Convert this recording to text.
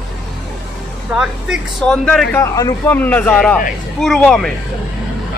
प्राकृतिक सौंदर्य का अनुपम नज़ारा पूर्वा में।